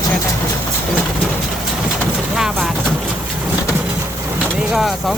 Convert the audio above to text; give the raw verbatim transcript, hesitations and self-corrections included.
กันนะ ห้าบาท อันนี้ก็สอง